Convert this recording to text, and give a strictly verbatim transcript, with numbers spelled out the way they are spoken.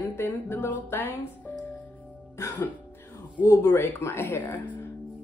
Thin, the little things will break my hair.